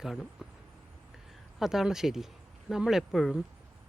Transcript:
കാണും. അതാണ് ശരി. നമ്മളെപ്പോഴും.